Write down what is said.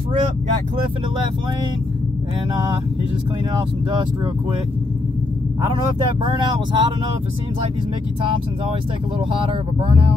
Rip, got Cliff in the left lane, and he's just cleaning off some dust real quick. I don't know if that burnout was hot enough. It seems like these Mickey Thompsons always take a little hotter of a burnout.